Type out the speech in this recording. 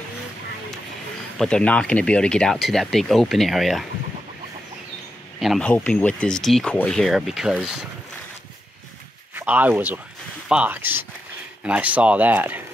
But they're not going to be able to get out to that big open area. And I'm hoping with this decoy here, because if I was a fox and I saw that,